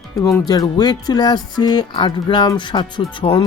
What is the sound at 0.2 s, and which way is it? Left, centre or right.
Speech, centre.